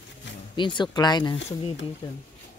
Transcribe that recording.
Bin so klein and so dito.